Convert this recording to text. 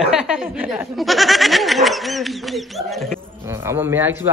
ଆମ ମ୍ୟାକ୍ସ।